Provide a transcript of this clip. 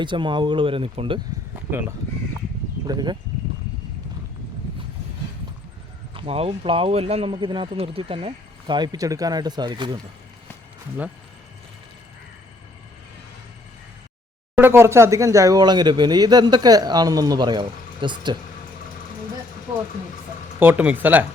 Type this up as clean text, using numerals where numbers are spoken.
കായ്ച്ച മാവുകൾ വരെ നിൽപ്പുണ്ട്. ഇത് കണ്ടോ, ഇവിടെയൊക്കെ മാവും പ്ലാവും എല്ലാം നമുക്കിതിനകത്ത് നിർത്തി തന്നെ കായ്പ്പിച്ചെടുക്കാനായിട്ട് സാധിക്കുന്നുണ്ട്. അല്ല, ഇവിടെ കുറച്ചധികം ജൈവവളം ഇരിപ്പുണ്ട്. ഇതെന്തൊക്കെ ആണെന്നൊന്ന് പറയാമോ? Just pot mix. Pot mix അല്ലേ?